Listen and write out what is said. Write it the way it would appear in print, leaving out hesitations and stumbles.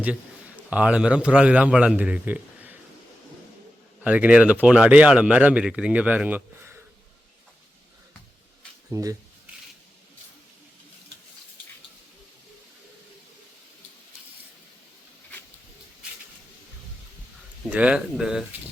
ஆலமரம் பிறகுதான் வளர்ந்துருக்கு. அதுக்கு நேரம் அந்த போன அடையாள மரம் இருக்குது. இங்கே பாருங்க. இங்கே இந்த.